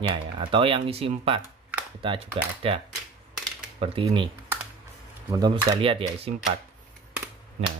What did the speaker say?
Ya, atau yang isi 4 kita juga ada seperti ini. Teman-teman bisa lihat ya, isi 4. Nah,